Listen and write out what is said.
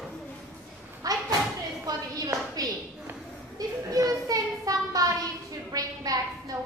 My question is for the evil queen. Didn't you send somebody to bring back Snow